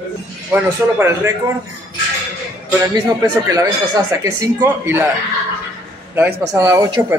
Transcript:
Bueno, solo para el récord, con el mismo peso que la vez pasada saqué 5 y la vez pasada 8, pero